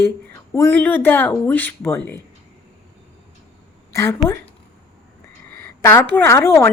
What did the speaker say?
উইলো the wish বলে। তারপর আরও।